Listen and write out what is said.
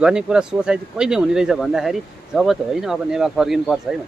गर्ने कुरा सोचाइ चाहिँ कहिले हुने रहेछ भन्दाखेरि जब त होइन अब नेपाल फर्किनुपर्छ है।